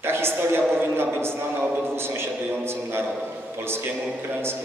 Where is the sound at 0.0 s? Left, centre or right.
Right.